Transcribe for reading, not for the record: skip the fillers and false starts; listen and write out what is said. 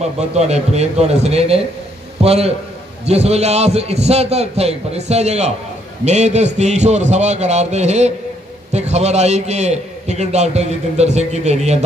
मुहब्बत, थुआढ़े प्रेम, थुआढ़े स्नेह ने। पर जिस बेल्लै अस इस्सै धरतै पर, इस्सै जगह में ते सतीश होर सभा करा 'रदे हे ते खबर आई कि टिकट डाक्टर जितेंद्र सिंह गी देनी ऐ।